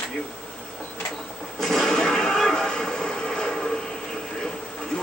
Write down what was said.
You.